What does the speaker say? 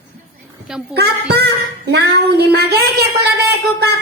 ಕಪ್ಪ ನಾವು ನಿಮಗೇಕೆ ಕೊಡಬೇಕು?